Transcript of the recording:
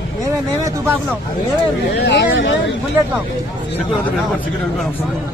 మేమే తుపాకులం, మేమే బుల్లెట్లం.